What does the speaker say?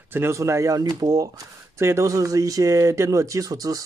整流出来要滤波，这些都是一些电路的基础知识。